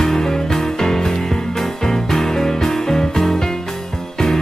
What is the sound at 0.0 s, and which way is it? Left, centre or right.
Music, centre.